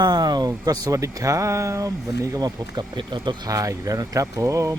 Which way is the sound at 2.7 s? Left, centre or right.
Right.